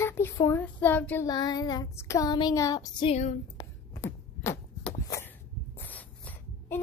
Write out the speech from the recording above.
Happy 4th of July, that's coming up soon. And